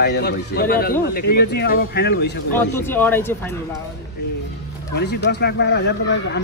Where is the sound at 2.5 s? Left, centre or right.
Centre.